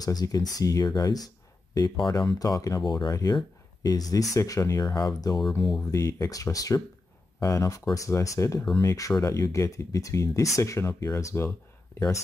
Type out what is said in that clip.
As you can see here, guys, the part I'm talking about right here is this section here. Have to remove the extra strip, and of course, as I said, make sure that you get it between this section up here as well. There are